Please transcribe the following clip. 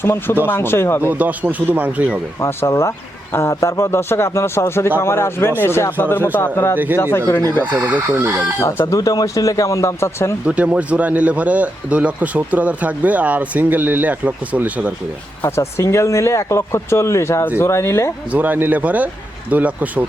মণ শুধু মাংসই হবে। 10 মণ শুধু মাংসই হবে। মাশাআল্লাহ। তারপর দর্শক আপনারা সরাসরি খামারে আসবেন, এসে আপনাদের মতো আপনারা যাচাই করে নেবেন। যাচাই বাছাই করে নিয়ে যাবে, ঠিক আছে। আচ্ছা, দুইটা মহিষ নিলে কেমন দাম চাচ্ছেন? দুটো মহিষ জোড়ায় নিলে পরে 2,70,000 থাকবে, আর সিঙ্গেল নিলে 1,40,000 করে। আচ্ছা, সিঙ্গেল নিলে 1,40,000 আর জোড়ায় নিলে? জোড়ায় নিলে পরে 2,70,000।